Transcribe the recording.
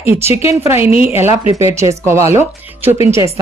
ఈ చికెన్ ఫ్రైని ఎలా ప్రిపేర్ చేసుకోవాలో చూపించేస్తాను.